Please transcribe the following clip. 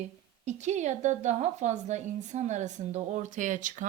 İki ya da daha fazla insan arasında ortaya çıkan.